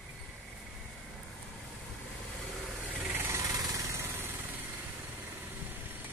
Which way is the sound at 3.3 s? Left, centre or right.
Right.